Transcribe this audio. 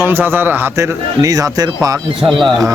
চাচার হাতের নিজ হাতের পাক। ইনশাল্লাহ।